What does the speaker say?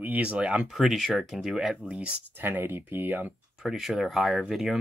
Easily, I'm pretty sure it can do at least 1080p. I'm pretty sure they're higher.